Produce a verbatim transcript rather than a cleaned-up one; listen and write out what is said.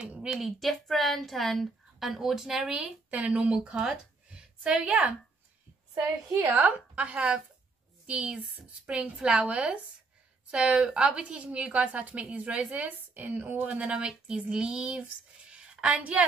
Really different and unordinary than a normal card. So yeah, so here I have these spring flowers. So I'll be teaching you guys how to make these roses in all, and then I make these leaves. And yeah.